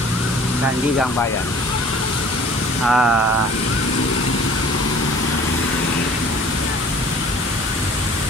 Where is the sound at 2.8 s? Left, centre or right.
Centre.